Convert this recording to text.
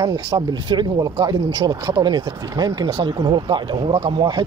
الحصان بالفعل هو القائد ان شغلك خطأ ولن يثق فيك. ما يمكن الحصان يكون هو القائد أو هو رقم واحد.